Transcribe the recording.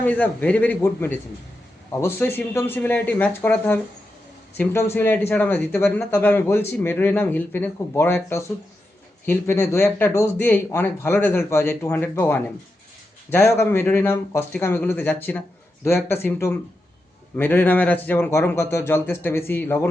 Is a very very good medicine. অবশ্যই symptom similarity match করাতে হবে, সিমটম similarity ছাড়া আমরা দিতে পারি না। তবে আমি বলছি মেডোরিনাম হিল পেনের খুব বড় একটা ওষুধ। হিল পেনে দু একটা ডোজ দিয়েই অনেক ভালো রেজাল্ট পাওয়া যায়, 200 বা 1 M। যাই হোক, আমি মেডোরিনাম, কস্টিকাম এগুলোতে যাচ্ছি না। দু একটা সিমটম মেডোরিনামের আছে, যেমন গরম কত, জল তেষ্টা বেশি, লবণ।